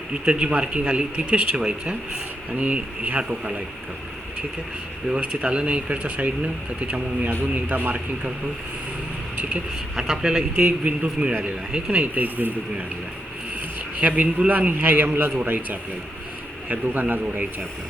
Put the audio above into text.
इथं जी मार्किंग आली तिथेच ठेवायचं आहे आणि ह्या टोकाला एक करतो. ठीक आहे, व्यवस्थित आलं नाही इकडच्या साईडनं, तर त्याच्यामुळे मी अजून एकदा मार्किंग करतो. ठीक आहे, आता आपल्याला इथे एक बिंदू मिळालेला आहे की नाही? इथे एक बिंदू मिळालेला आहे. ह्या बिंदूला आणि ह्या यमला जोडायचं आहे आपल्याला, ह्या दोघांना जोडायचं आहे आपल्याला.